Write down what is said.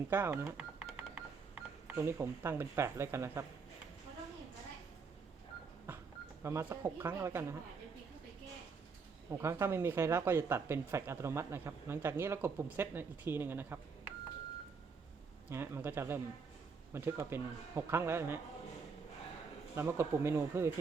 9นะฮะ ตรงนี้ผมตั้งเป็น 8 แล้วกันนะครับ ประมาณสัก 6 ครั้งแล้วกันนะฮะ6ครั้งถ้าไม่มีใครรับก็จะตัดเป็นแฟกซ์อัตโนมัตินะครับ หลังจากนี้เรากดปุ่มเซตอีกทีหนึ่งนะครับ นะฮะมันก็จะเริ่ม บันทึกมาเป็น 6 ครั้งแล้วนะฮะ เรามากดปุ่มเมนูเพื่อที่